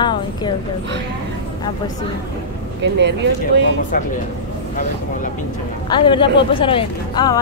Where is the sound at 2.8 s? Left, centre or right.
Right.